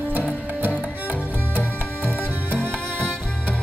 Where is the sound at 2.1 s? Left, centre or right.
Left.